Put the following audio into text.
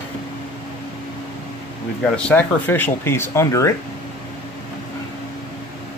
We've got a sacrificial piece under it.